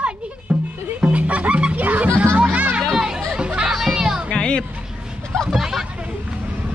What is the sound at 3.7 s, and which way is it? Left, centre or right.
Music, centre.